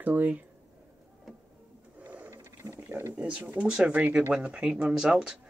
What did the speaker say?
It's also very good when the paint runs out.